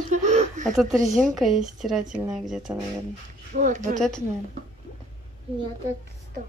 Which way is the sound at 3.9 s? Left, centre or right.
Centre.